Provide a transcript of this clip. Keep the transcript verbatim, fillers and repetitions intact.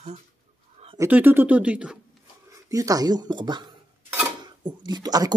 Ha? Ito, ito, ito, ito, dito. Dito tayo. Ano ka ba? Oh, dito. Aray ko.